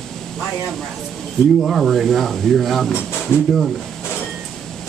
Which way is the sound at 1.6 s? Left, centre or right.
Centre.